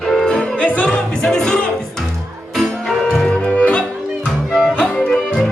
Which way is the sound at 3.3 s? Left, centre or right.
Left.